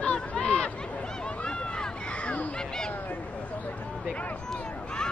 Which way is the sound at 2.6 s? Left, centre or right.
Centre.